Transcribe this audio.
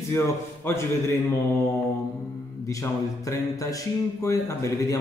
Oggi vedremo, diciamo, il 35, vabbè, le vediamo.